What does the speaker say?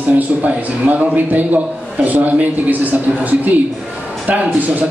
Nel suo paese, ma non ritengo personalmente che sia stato positivo. Tanti sono stati.